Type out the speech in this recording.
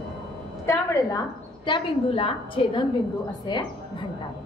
त्यावेळेला त्या बिंदूला छेदन बिंदू असे म्हणतात.